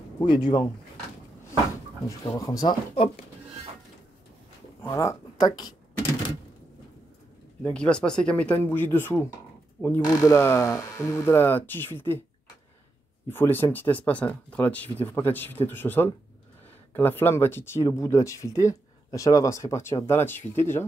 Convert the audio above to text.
Oui, il y a du vent. Donc, je vais faire voir comme ça. Hop. Voilà, tac. Donc il va se passer qu'en mettant une bougie dessous, au niveau de la tige filetée, il faut laisser un petit espace, hein, entre la tige filetée. Il ne faut pas que la tige filetée touche le sol. Quand la flamme va titiller le bout de la tige filetée, la chaleur va se répartir dans la tige filetée déjà.